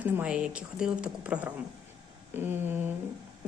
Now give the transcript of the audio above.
Немає, які ходили в таку програму.